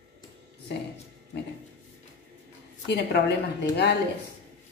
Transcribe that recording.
Sí, miren. Tiene problemas legales.